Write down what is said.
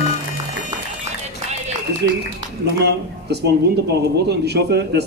Deswegen nochmal, das waren wunderbare Worte und ich hoffe, dass